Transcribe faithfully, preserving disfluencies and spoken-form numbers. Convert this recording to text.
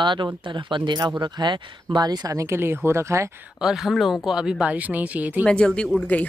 चारों तरफ अंधेरा हो रखा है, बारिश आने के लिए हो रखा है और हम लोगों को अभी बारिश नहीं चाहिए थी। मैं जल्दी उठ गई।